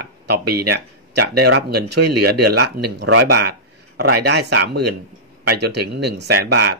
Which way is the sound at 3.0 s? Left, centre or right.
Right.